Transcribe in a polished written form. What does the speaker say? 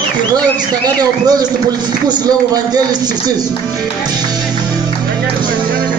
Τη βράβευση θα κάνει ο πρόεδρος του Πολιτιστικού Συλλόγου Βαγγέλης Τσιφτσής.